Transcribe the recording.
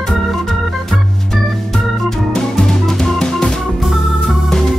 (no speech)